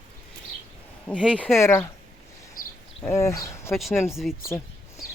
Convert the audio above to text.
Гейхера. Почнемо звідси.